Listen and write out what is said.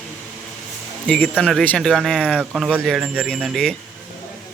ఈ గిత్తను రీసెంట్గానే కొనుగోలు చేయడం జరిగిందండి.